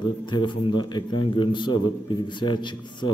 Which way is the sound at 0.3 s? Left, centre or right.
Centre.